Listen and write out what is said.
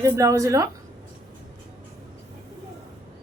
ఇది బ్లౌజ్లో.